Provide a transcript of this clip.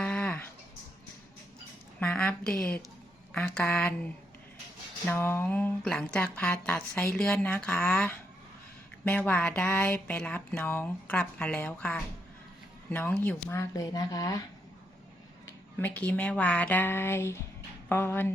มาอัปเดตอาการ น้องหลังจากผ่าตัดไส้เลื่อนนะคะ แม่วาได้ไปรับน้องกลับมาแล้วค่ะ น้องหิวมากเลยนะคะ เมื่อกี้แม่วาได้ ป้อน